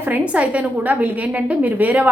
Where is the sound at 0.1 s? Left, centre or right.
Right.